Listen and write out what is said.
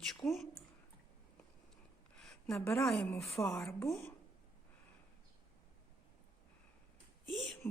Набираємо фарбу і